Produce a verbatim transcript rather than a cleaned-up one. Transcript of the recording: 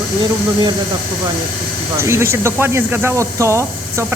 Nierównomierne dawkowanie spryskiwaczy. Czyli by się dokładnie zgadzało to, co